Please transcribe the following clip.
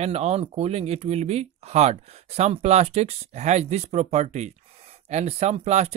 And on cooling it will be hard. Some plastics has this property, and some plastic.